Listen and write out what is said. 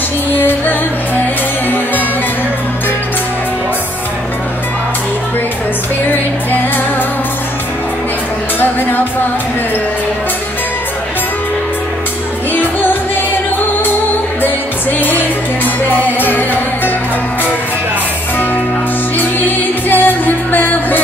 She ever had. He'd break her spirit down, make her loving up on her. Give a little, then take it back. She'd tell him about her.